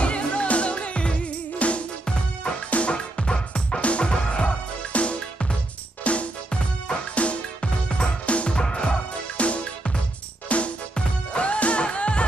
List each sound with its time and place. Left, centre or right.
0.0 s music: left
11.0 s music: left